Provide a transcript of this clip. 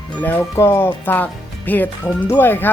แล้วก็ฝากเพจผมด้วยครับ